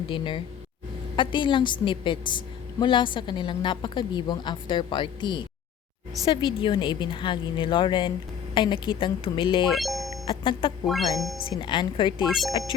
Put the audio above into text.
Dinner at ilang snippets mula sa kanilang napakabibong after party. Sa video na ibinahagi ni Lauren ay nakitang tumili at nagtakbuhan sina Anne Curtis at